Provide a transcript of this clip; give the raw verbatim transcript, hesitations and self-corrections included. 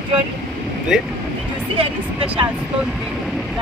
Johnny, Eh? Did you see any special stone there?